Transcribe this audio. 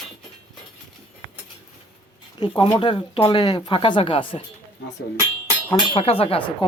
এই কমোডের তলে ফাঁকা জায়গা আছে, আছে অনেক। অনেক ফাঁকা জায়গা আছে।